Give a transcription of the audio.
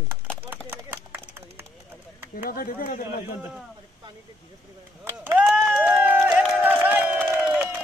Rocket.